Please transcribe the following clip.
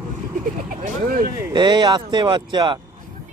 এই আস্তে বাচ্চা।